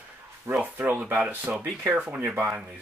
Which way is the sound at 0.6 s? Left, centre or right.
Right.